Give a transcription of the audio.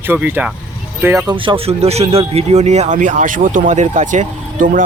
ছবিটা। তো এরকম সব সুন্দর সুন্দর ভিডিও নিয়ে আমি আসবো তোমাদের কাছে। তোমরা।